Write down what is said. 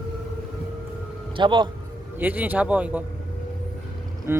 잡어. 예진이 잡어, 이거. 응.